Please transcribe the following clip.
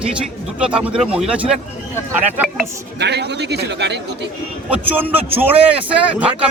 দিয়েছি দুটো, তার মধ্যে মহিলা ছিলেন আর একটা পুরুষ। গাড়ির গতি কি ছিল? গাড়ির গতি প্রচন্ড জোরে এসে ধাক্কা।